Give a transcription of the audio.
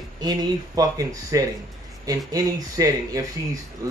Any fucking setting. In any setting, if she's